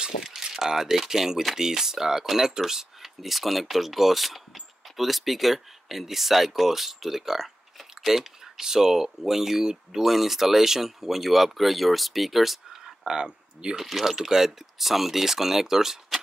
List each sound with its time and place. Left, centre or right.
0.2 s speech: centre
13.0 s speech: centre
13.7 s speech: centre